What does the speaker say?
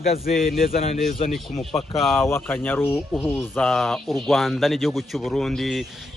Mpagaze neza na neza ni ku mupaka w'Akanyaru uhuza u Rwanda n'igihugu cy'u Burundi.